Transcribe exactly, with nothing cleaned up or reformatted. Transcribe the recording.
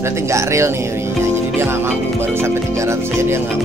Berarti nggak real nih, ya, jadi dia nggak mampu, baru sampai tiga ratus aja dia nggak.